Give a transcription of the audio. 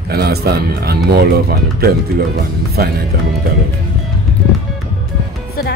You understand? And more love and plenty love and infinite amount of love. So.